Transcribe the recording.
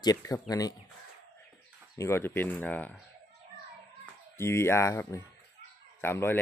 7ครับคันนี้ นี่ก็จะเป็นGVR ครับนี่300แรง